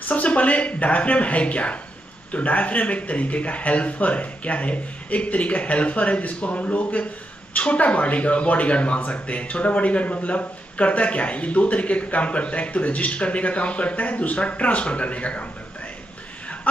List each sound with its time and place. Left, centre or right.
0.1 s speech: left